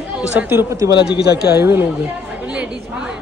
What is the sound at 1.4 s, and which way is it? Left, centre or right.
Speech, centre.